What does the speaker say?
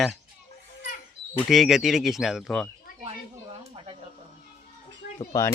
ઉઠી ગતી રે કૃષ્ણા તો પાણી.